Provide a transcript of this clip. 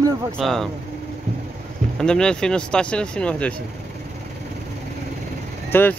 عندنا من 2016 ل 2021 حتى.